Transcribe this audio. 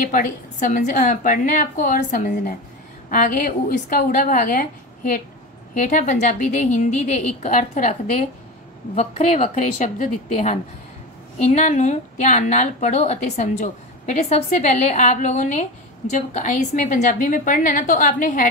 ये पढ़ना है आपको और समझना है। आगे इसका ऊड़ा भाग है। हेठा पंजाबी दे हिंदी दे एक अर्थ रखदे वखरे वखरे शब्द दिते हन, इन्हां नूं ध्यान नाल पढ़ो अते समझो। बेटे सबसे पहले आप लोगों ने जब इसमें पंजाबी में पढ़ना है ना, तो आपने।